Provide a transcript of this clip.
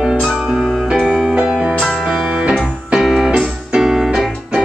(no speech)